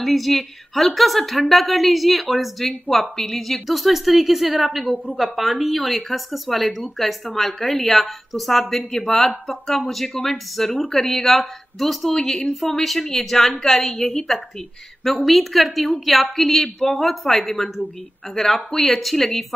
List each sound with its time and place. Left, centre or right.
0.0 s a woman's voice: centre
12.1 s speech: centre
12.6 s a woman's voice: centre